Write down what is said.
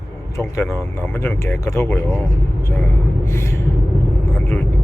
종대는 나머지는 깨끗하고요. 자, 안주.